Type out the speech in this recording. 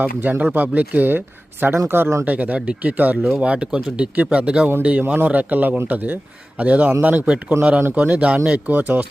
General పబ్లిక్కి sudden కార్లు ఉంటాయి కదా, డిక్కీ కార్లు, వాటికి కొంచెం డిక్కీ పెద్దగా ఉండి విమానం రెక్కల్లాగా ఉంటుంది. అదేదో అందానికి పెట్టుకున్నారు అనుకొని దాన్నే ఎక్కువ చూస్తారు.